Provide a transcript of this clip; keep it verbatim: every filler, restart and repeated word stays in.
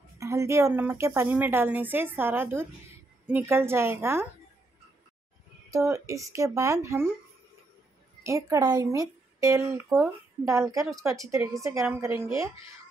हल्दी और नमक के पानी में डालने से सारा दूध निकल जाएगा। तो इसके बाद हम एक कढ़ाई में तेल को डालकर उसको अच्छी तरीके से गर्म करेंगे।